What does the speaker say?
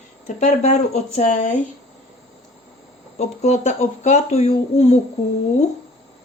Тепер беру оцей, обкатую у муку.